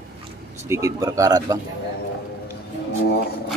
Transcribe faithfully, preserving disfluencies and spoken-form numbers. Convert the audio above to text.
Sedikit berkarat, Bang.